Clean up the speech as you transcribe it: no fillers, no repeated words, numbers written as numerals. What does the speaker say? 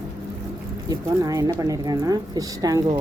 இப்போ நான் என்ன பண்ணியிருக்கேன்னா, ஃபிஷ் டேங்கு.